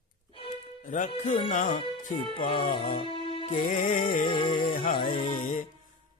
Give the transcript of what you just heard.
रखना छिपा के, हाय।